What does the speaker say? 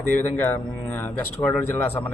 అదేవిధంగా వెస్ట్ గోదావరి జిల్లా సమన్వయ.